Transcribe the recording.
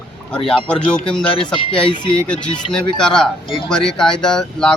और यहाँ पर जोखिमदारी सबकी ऐसी है कि जिसने भी करा, एक बार ये कायदा लागू।